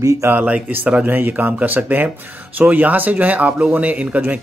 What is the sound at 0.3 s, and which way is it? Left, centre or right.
Speech, right.